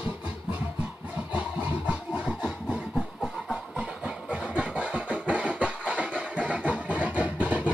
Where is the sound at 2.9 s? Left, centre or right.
Centre.